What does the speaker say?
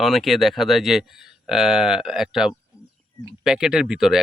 অনেকে দেখা যায় যে একটা প্যাকেটের ভিতরে।